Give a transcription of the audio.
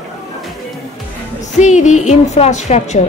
See the infrastructure.